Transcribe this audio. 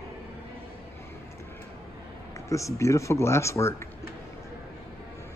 Look at this beautiful glass work.